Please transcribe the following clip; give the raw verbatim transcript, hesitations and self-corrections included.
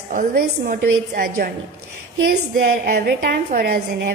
Always motivates our journey. He is there every time for us in